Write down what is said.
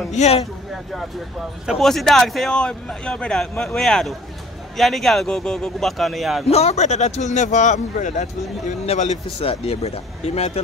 Yeah. Suppose the dog say, oh, yo, brother, where you do? Yeah, the girl go back on the yard. No, brother, that will never happen, brother. That will you never live for that day, brother. You might tell.